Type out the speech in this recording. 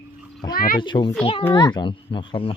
เอาไปชมตรงปูนก่อนนะครับเนาะ